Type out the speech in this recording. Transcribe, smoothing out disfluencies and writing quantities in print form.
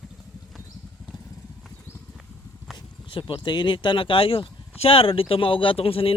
Support inita na kayo. Siya dito mauga tong sanina.